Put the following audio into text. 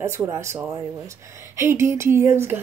That's what I saw anyways. Hey, DanTDM's got